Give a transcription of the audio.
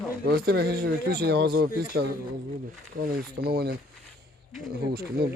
Провести механічне відключення газового після розводу крану і встановленням глушки. Ну,